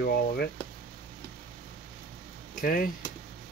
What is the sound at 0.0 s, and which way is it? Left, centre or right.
Speech, left.